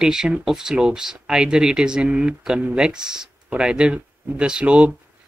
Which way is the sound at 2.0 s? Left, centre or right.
Right.